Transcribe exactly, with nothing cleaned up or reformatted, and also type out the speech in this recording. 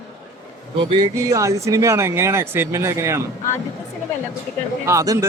ഗോപികയ്ക്ക് ഈ ആദ്യ സിനിമയാണ്, എങ്ങനെയാണ് എക്സൈറ്റ്മെന്റ് എങ്ങനെയാണ്? ആദ്യത്തെ സിനിമയല്ല, കുട്ടിക്കാലത്ത്. ആ, അതുണ്ട്.